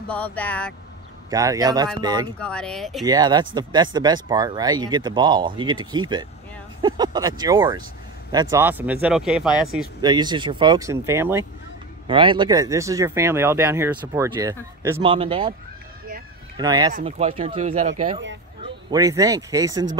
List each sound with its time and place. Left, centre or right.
0.1 s speech: centre
1.3 s speech: centre
2.3 s speech: centre
3.1 s speech: centre
10.0 s speech: centre
16.5 s speech: centre
16.9 s speech: right
18.9 s speech: centre